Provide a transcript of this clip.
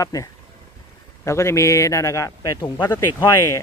เนี่ย เราก็จะมีนั่นนะครับเป็นถุงพลาสติกห้อย